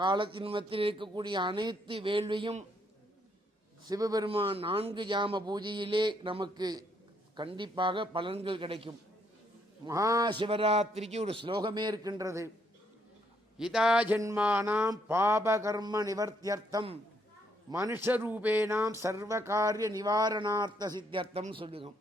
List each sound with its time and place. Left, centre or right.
0.0 s speech: centre
3.8 s speech: centre
13.6 s speech: centre; by 21.8 s right